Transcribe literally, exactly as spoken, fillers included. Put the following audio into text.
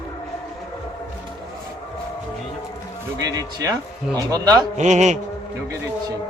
ঢুকিয়ে দিচ্ছি। হ্যাঁ অঙ্কন দা, হুম হুম ঢুকিয়ে দিচ্ছি।